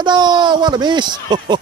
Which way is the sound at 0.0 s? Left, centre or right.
Centre.